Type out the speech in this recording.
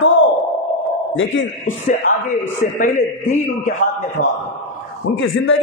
दो, लेकिन उससे आगे, उससे पहले दीन उनके हाथ में थमा दो। उनकी जिंदगी।